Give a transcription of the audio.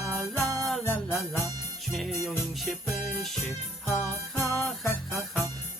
La la la la, śmieją im się pysie, ha, ha, ha, ha, ha.